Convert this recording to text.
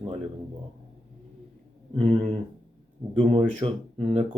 Фіналі в НБА. Думаю, що не.